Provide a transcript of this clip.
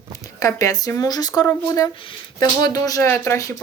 Капець йому вже скоро буде. Того дуже трохи.